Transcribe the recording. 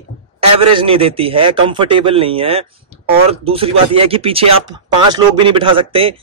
Average नहीं देती है, कंफर्टेबल नहीं है। और दूसरी बात यह है कि पीछे आप 5 लोग भी नहीं बिठा सकते।